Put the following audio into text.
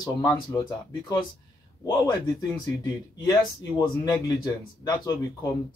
For manslaughter, because what were the things he did? Yes, he was negligent. That's what we come.